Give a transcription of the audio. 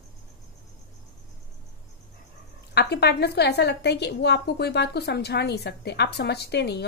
आपके पार्टनर्स को ऐसा लगता है कि वो आपको कोई बात को समझा नहीं सकते, आप समझते नहीं हो।